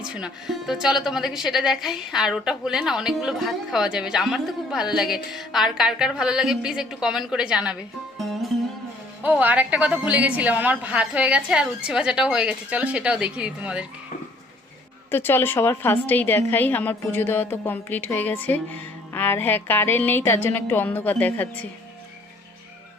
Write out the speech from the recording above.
কিছু না। তো চলো তোমাদেরকে সেটা দেখাই। আর ওটা হলে না অনেকগুলো ভাত খাওয়া যাবে, আমার তো খুব ভালো লাগে। আর কার কার ভালো লাগে প্লিজ একটু কমেন্ট করে জানাবে। ও আর একটা কথা ভুলে গেছিলাম, আমার ভাত হয়ে গেছে আর উচ্ছে ভাজাটাও হয়ে গেছে, চলো সেটাও দেখিয়ে দিই তোমাদেরকে। তো চলো সবার ফার্স্টেই দেখাই, আমার পুজো দেওয়া তো কমপ্লিট হয়ে গেছে। আর হ্যাঁ, কারেন্ট নেই তার জন্য একটু অন্ধকার দেখাচ্ছে।